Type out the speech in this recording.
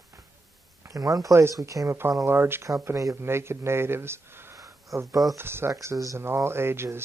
In one place we came upon a large company of naked natives, of both sexes and all ages.